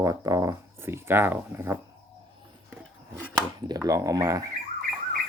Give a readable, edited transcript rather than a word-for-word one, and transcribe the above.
ต49นะครับ โอเคเดี๋ยวลองเอามา